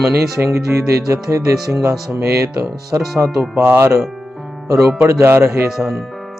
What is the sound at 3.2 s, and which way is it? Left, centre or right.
Speech, right.